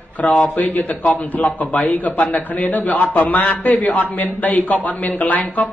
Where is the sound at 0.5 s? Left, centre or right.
Left.